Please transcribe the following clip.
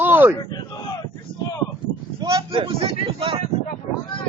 Ой! Все, тормозіть, будь ласка.